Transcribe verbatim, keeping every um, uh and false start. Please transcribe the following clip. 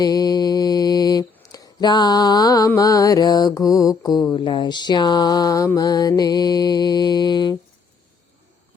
Rama Raghukula ಶ್ಯಾಮನೆ.